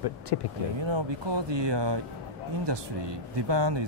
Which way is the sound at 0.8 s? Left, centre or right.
Right.